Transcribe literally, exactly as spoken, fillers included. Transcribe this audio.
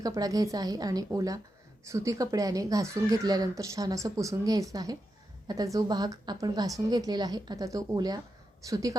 कपडा घ्यायचा आहे आणि ओला सुती कपड्याने घासून घेतल्यानंतर छान असं पुसून घ्यायचं आहे. आता जो भाग आपण घासून घेतलेला आहे आता तो ओल्या सुती.